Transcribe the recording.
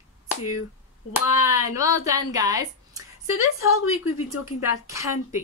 2, 1. Well done, guys. So this whole week we've been talking about camping.